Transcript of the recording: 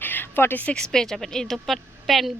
46 পেয়ে যাবেন। এই দোপাট প্যান্ট।